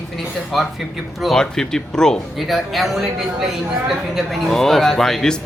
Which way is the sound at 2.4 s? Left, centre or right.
Centre.